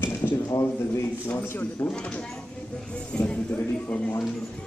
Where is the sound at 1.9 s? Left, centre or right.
Left.